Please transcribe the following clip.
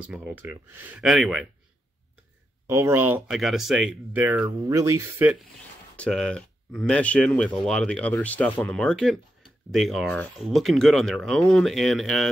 Model too. Anyway, overall, I gotta say, they're really fit to mesh in with a lot of the other stuff on the market. They are looking good on their own, and